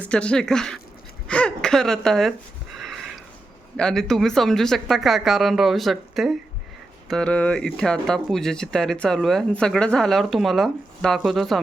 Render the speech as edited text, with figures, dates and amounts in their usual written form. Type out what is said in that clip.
Mister Shekhar करत आहेत आणि तुम्ही समजू शकता काय कारण राहू शकते. तर इथे आता पूजेची तयारी चालू आहे आणि सगळं झाल्यावर तुम्हाला दाखवतोच.